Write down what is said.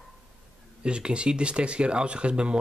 As you can see, this text here also has been